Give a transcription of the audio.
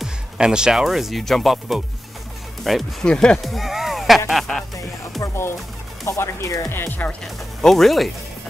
And the shower is you jump off the boat, right? We actually have a portable hot water heater and shower tent. Oh, really?